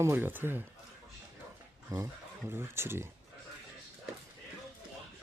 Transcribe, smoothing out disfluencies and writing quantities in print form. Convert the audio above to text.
머리 같아. 어? 5, 6, 7, 2.